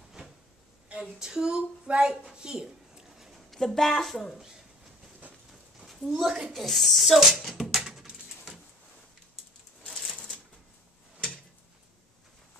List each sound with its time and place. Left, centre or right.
1.2 s speech: centre
3.2 s speech: centre
5.5 s a sound: centre
9.8 s shuffling cards: centre